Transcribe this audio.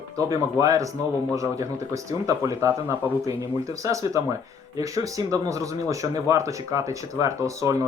Тобі Магуайр знову може одягнути костюм та політати на павутині мультивсесвітами. Якщо всім давно зрозуміло, що не варто чекати четвертого сольного